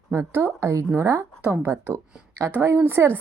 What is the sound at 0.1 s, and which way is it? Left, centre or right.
A woman's voice, right.